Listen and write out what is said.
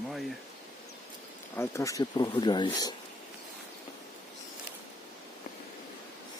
Немає. Але трошки прогуляюсь.